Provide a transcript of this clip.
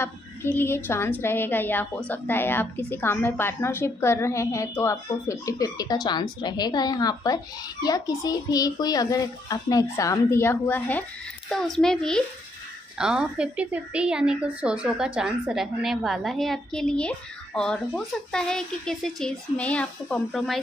आपके लिए चांस रहेगा, या हो सकता है आप किसी काम में पार्टनरशिप कर रहे हैं तो आपको 50-50 का चांस रहेगा यहाँ पर। या किसी भी कोई अगर आपने एग्ज़ाम दिया हुआ है तो उसमें भी 50-50 यानी कि 100-100 का चांस रहने वाला है आपके लिए। और हो सकता है कि किसी चीज़ में आपको कॉम्प्रोमाइज़।